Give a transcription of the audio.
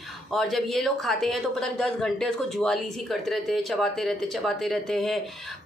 और जब ये लोग खाते हैं तो पता नहीं 10 घंटे उसको जुआली सी करते रहते हैं, चबाते रहते चबाते रहते हैं।